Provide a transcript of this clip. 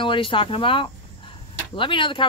What he's talking about? Let me know in the comments.